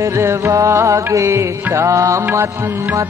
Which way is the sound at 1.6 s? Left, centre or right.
Right.